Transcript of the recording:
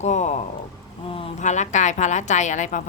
ก็ ภาระกายภาระใจอะไรประ